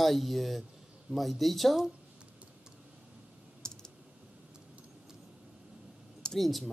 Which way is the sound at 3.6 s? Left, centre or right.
Centre.